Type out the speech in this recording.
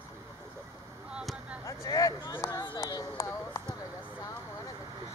That's it. Ostave ga samo, ja ne znam.